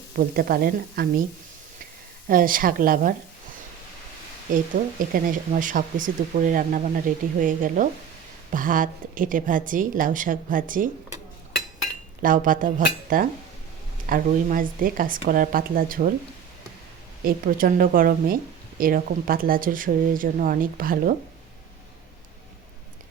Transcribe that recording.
বলতে পারেন আমি শাক লাভার। এই তো এখানে আমার সব কিছু দুপুরে রান্নাবান্না রেডি হয়ে গেল। ভাত, এঁটে ভাজি, লাউ শাক ভাজি, লাউ পাতা ভর্তা আর রুই মাছ দিয়ে কাঁচকলার পাতলা ঝোল। এই প্রচণ্ড গরমে এরকম পাতলা ঝোল শরীরের জন্য অনেক ভালো।